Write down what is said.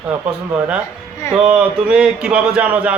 পছন্দ হয় না? হ্যাঁ। তো তুমি কিভাবে জানো যে?